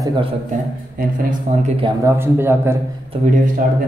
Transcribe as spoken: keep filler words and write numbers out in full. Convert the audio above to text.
कर सकते हैं इन्फिनिक्स फ़ोन के कैमरा ऑप्शन पे जाकर। तो वीडियो स्टार्ट।